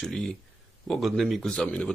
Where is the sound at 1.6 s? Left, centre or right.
Left.